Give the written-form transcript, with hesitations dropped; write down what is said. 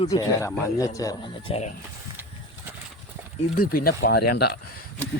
ചേര, മഞ്ഞച്ചേര. മഞ്ഞച്ചേരയാണ് ഇത്. പിന്നെ പറയണ്ട.